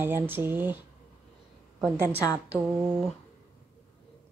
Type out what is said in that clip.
Lumayan sih. Konten satu.